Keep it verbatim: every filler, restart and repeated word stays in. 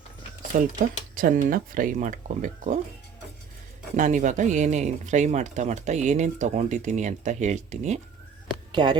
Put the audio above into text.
ಸ್ವಲ್ಪ ಚೆನ್ನಾಗಿ ಫ್ರೈ ಮಾಡ್ಕೊಬೇಕು. ನಾನಿವಾಗ ಏನೇನು ಫ್ರೈ ಮಾಡ್ತಾ ಮಾಡ್ತಾ ಏನೇನು ತೊಗೊಂಡಿದ್ದೀನಿ ಅಂತ ಹೇಳ್ತೀನಿ. ಕ್ಯಾರೆಟ್.